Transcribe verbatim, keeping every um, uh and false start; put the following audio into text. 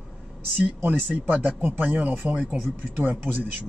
Si on n'essaye pas d'accompagner un enfant et qu'on veut plutôt imposer des choses.